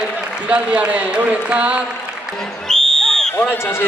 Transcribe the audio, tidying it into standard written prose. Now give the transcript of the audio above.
Tiraldiare eurentzat. Oraintxe hasi.